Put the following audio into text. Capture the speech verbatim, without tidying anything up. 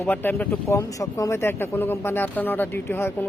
Over টাইমটা একটু কম। সব কোম্পানিতে একটা, কোনো কোম্পানি আটটা নটা ডিউটি হয়, কোনো।